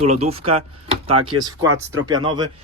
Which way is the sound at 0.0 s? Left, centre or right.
Centre.